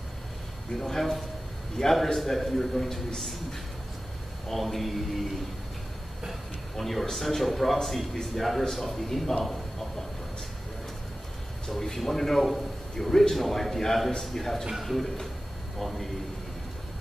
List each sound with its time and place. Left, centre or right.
0.7 s a man's voice: centre
4.5 s a man's voice: centre
6.8 s a man's voice: centre
12.0 s a man's voice: centre
12.4 s a man's voice: centre
12.9 s a man's voice: centre